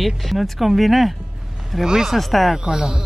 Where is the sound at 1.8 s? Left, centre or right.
Centre.